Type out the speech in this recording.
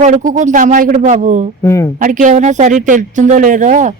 కొడుకు కొంత అమాయకుడు బాబు, వాడికి ఏమైనా సరే తెలుస్తుందో లేదో.